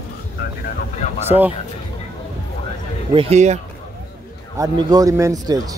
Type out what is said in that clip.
So we're here at Migori main stage.